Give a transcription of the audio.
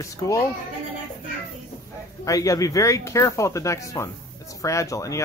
School. All right, you gotta be very careful at the next one. It's fragile, and you